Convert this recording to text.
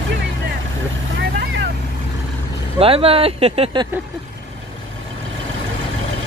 Bye bye.